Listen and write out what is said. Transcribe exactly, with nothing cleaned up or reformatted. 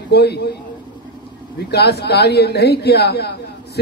कोई विकास कार्य नहीं किया।